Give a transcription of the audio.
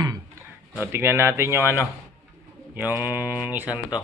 So, tignan natin yung ano, yung isang to.